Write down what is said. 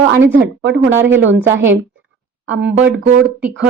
आणि झटपट होणार हे लोणचं आहे. आंबट, गोड, तिखट.